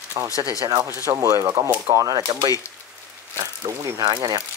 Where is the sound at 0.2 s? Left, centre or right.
Right.